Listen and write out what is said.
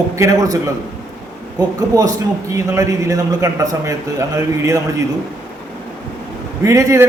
കൊക്കിനെ കുറിച്ചുള്ളത്. കൊക്ക് പോസ്റ്റ് മുക്കി എന്നുള്ള രീതിയിൽ നമ്മൾ കണ്ട സമയത്ത് അങ്ങനെ ഒരു വീഡിയോ നമ്മൾ ചെയ്തു. വീഡിയോ ചെയ്തതിന്.